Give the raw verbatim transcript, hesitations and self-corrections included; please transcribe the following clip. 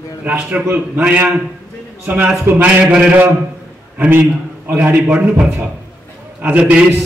राष्ट्रको माया, समाजको माया गरेर हामी अगाडि बढ्नुपर्छ। आज देश।